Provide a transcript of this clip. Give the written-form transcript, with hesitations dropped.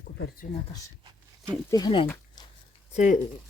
Перцю, Наташа. Ти глянь. Це.